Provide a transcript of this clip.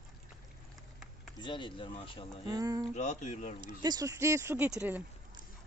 Güzel yediler maşallah ya. Rahat uyurlar bu gece. De Süslü'ye su getirelim.